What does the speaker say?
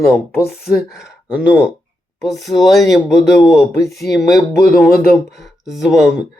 Ну, посилання буде в описі, і ми будемо там з вами.